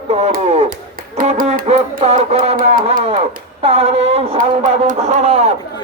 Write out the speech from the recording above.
হবে। যদি গ্রেপ্তার করা না হয়, তাহলে এই সাংবাদিক সমাজ।